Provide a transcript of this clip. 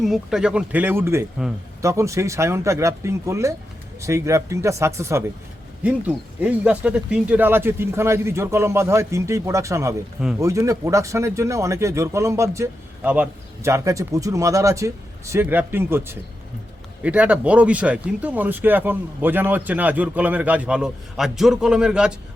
মুখটা যখন ঠেলে উঠবে তখন সেই সায়নটা গ্রাফটিং করলে সেই গ্রাফটিংটা সাকসেস হবে। কিন্তু এই গাছটাতে তিনটে ডাল আছে, তিনখানায় যদি জোর কলম বাঁধা হয় তিনটেই প্রোডাকশান হবে। ওই জন্য প্রোডাকশানের জন্য অনেকে জোর কলম বাঁধছে, আবার যার কাছে প্রচুর মাদার আছে সে গ্রাফটিং করছে। এটা একটা বড় বিষয়, কিন্তু মানুষকে এখন বোঝানো হচ্ছে না জোর কলমের গাছ ভালো। আর জোর কলমের গাছ।